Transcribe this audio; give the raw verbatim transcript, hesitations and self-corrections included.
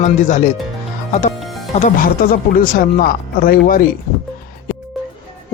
आनंदी झालेत. आता आता भारताचा पुढील सामना रविवारी.